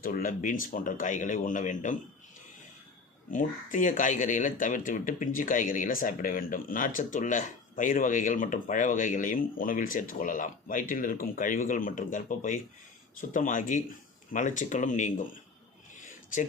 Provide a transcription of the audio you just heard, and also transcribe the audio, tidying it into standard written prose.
உள்ள பீன்ஸ் போன்ற காய்களை உண்ண வேண்டும். முத்திய காய்கறிகளை தவிர்த்துவிட்டு பிஞ்சு காய்கறிகளை சாப்பிட வேண்டும். நார்ச்சத்துள்ள பயிர் வகைகள் மற்றும் பழ வகைகளையும் உணவில் சேர்த்துக்கொள்ளலாம். வயிற்றில் இருக்கும் கழிவுகள் மற்றும் கர்ப்பப்பை சுத்தமாகி மலச்சிக்கலும் நீங்கும். செக்.